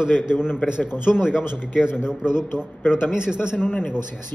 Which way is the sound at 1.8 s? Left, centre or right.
Left.